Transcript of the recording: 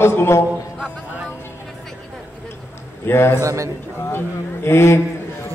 घुमाओ। यस, एक।